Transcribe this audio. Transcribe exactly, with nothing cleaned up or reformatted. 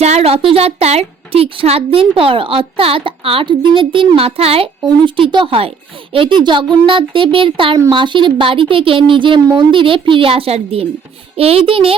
যা রথযাত্রার ঠিক সাত দিন পর অর্থাৎ আট দিনের দিন মাথায় অনুষ্ঠিত হয়। এটি জগন্নাথ দেবের তার মাসির বাড়ি থেকে নিজের মন্দিরে ফিরে আসার দিন। এই দিনে।